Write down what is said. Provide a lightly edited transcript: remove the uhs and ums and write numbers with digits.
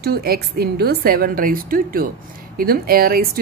To x into 7 raise to 2. ഇതും A raise to.